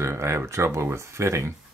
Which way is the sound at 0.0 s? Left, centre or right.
Right.